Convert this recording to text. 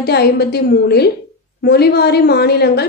1953இல் மொழிவாரி மாநிலங்கள்.